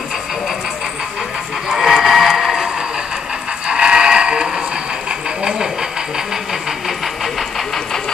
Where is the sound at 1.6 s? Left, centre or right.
Centre.